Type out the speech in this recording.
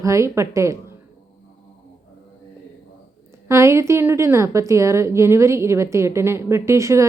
ഭായ് പട്ടേൽ. 1846 ജനുവരി 28-ന് ബ്രിട്ടീഷുകാർ.